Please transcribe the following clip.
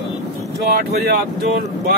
जो 8 बजे आप जो